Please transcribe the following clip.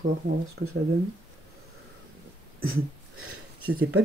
On va voir ce que ça donne. C'était pas